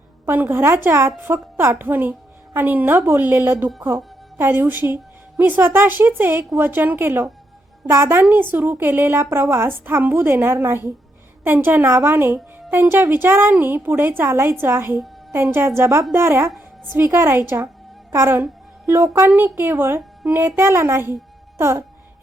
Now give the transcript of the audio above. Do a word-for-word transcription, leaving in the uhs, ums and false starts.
पण घराच्या आत फक्त आठवणी आणि न बोललेलं दुःख. त्या दिवशी मी स्वतःशीच एक वचन केलं, दादांनी सुरू केलेला प्रवास थांबू देणार नाही. त्यांच्या नावाने, त्यांच्या विचारांनी पुढे चालायचं आहे. त्यांच्या जबाबदाऱ्या स्वीकारायच्या, कारण लोकांनी केवळ नेत्याला नाही तर.